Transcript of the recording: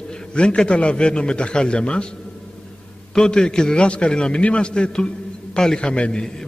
Δεν καταλαβαίνουμε τα χάλια μας, τότε και διδάσκαλοι να μην είμαστε, πάλι χαμένοι.